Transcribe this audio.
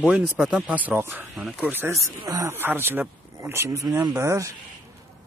Bo'yi nisbatan pastroq. Mana ko'rsangiz, qarichlab o'lchaymiz buni ham bir.